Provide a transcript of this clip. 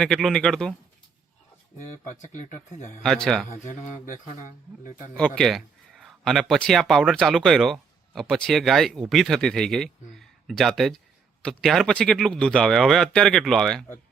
કેટલું નીકળતું? એ 5 લીટર થઈ જાય. હાજરમાં 2 લીટર. ઓકે, અને પછી આ પાવડર ચાલુ કર્યો પછી એ ગાય ઊભી થતી થઈ ગઈ જાતે જ, તો ત્યાર પછી કેટલું દૂધ આવે? હવે અત્યારે કેટલું આવે?